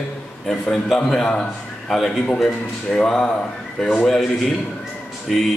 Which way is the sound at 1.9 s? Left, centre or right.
Centre.